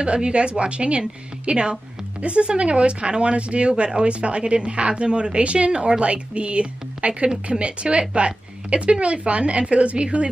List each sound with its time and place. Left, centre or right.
0.0 s a woman's voice: right